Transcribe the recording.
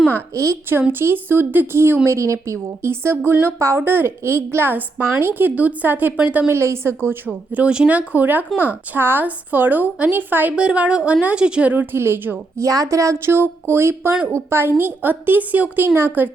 માં એક ચમચી શુદ્ધ ઘી ઉમેરીને પીવો. ઈસબગુલનો પાવડર એક ગ્લાસ પાણી કે દૂધ સાથે પણ તમે લઈ શકો છો. રોજના ખોરાકમાં છાશ, ફળો અને ફાઈબરવાળો અનાજ જરૂરથી લેજો. યાદ રાખજો, કોઈ પણ ઉપાયની અતિશયોક્તિ ના કરતા.